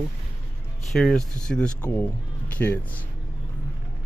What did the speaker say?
Curious to see the school kids.